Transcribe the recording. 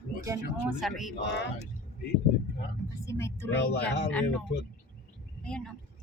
Diyan oh, sa river. Kasi may tulay dyan. Well, they hardly ever Ano. put Ayan oh.